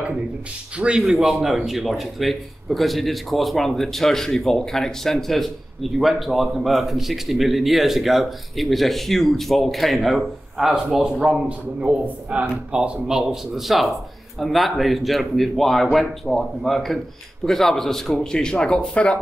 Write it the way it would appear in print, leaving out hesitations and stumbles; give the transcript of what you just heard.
Is extremely well known geologically because it is, of course, one of the tertiary volcanic centres. And if you went to Ardnamurchan 60 million years ago, it was a huge volcano, as was Rum to the north and parts of Mull to the south. And that, ladies and gentlemen, is why I went to Ardnamurchan, because I was a school teacher. I got fed up.